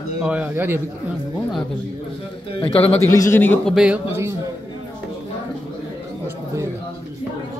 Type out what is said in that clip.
Oh ja, die heb ik, ja, gewoon eigenlijk. Ik had het met die glycerine geprobeerd, maar zie je. Eens proberen.